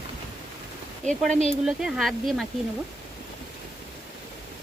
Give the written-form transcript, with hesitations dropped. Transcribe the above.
এরপর আমি এগুলোকে হাত দিয়ে মাখিয়ে নেব।